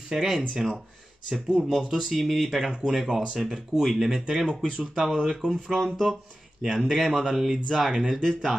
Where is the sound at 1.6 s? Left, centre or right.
Centre.